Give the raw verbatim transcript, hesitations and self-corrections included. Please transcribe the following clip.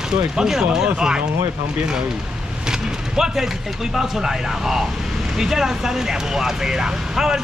对，Google 二水农会旁边而已。我提是提几包出来啦吼，而且咱山的尔无偌济啦。啊，我。